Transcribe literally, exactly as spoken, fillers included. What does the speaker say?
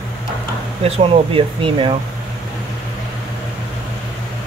This one will be a female.